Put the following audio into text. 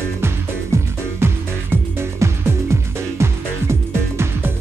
(no speech)